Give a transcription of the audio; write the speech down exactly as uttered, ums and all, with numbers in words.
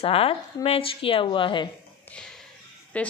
साथ मैच किया हुआ है। फिर।